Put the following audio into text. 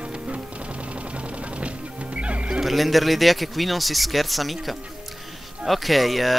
Per rendere l'idea che qui non si scherza mica. Ok.